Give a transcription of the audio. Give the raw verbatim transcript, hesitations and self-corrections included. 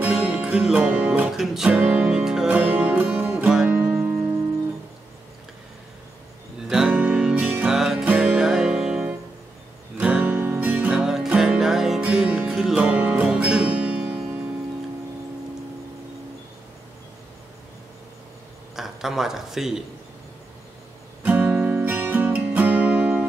ขึ้นขึ้นลงลงขึ้นฉันไม่เคยรู้วัน นั้นมีค่าแค่ไหน นั้นมีค่าแค่ไหนขึ้นขึ้นลงลงขึ้น อ่ะถ้ามาจากซี่